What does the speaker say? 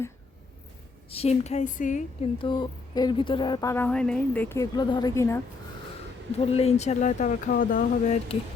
শিম খাইছি, কিন্তু এর ভিতরে আর পারা হয় নাই। দেখি এগুলো ধরে কিনা, ধরলে ইনশাল্লাহ হয়তো আবার খাওয়া দাওয়া হবে আর কি।